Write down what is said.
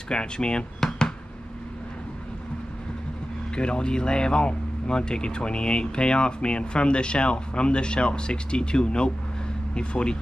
Scratch, man. Good old 11. I'm gonna take it 28. Pay off, man. From the shelf. From the shelf. 62. Nope. Need 42.